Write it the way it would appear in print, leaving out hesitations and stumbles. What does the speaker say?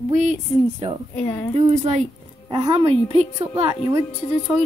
Weights and stuff. Yeah. There was like a hammer, you picked up that, you went to the toilet.